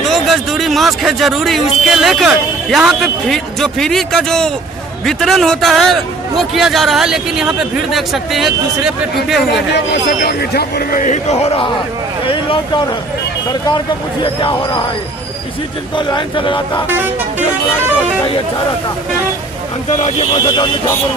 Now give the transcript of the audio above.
2 गज दूरी मास्क है जरूरी, उसके लेकर यहाँ पे जो फ्री का जो वितरण होता है वो किया जा रहा है, लेकिन यहाँ पे भीड़ देख सकते हैं एक दूसरे पे टूटे हुए हैं। मीठापुर में यही तो हो रहा है, यही लॉकडाउन है। सरकार को पूछिए क्या हो रहा है। इसी चीज को लाइन से लगाता अच्छा ही अच्छा रहता। अंतर्राज्यीय बस अड्डा मीठापुर।